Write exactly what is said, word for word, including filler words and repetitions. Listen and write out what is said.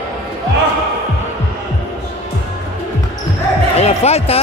Hay una falta.